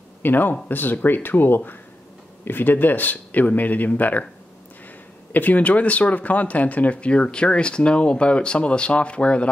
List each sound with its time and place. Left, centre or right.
0.2 s speech: left
5.3 s speech: left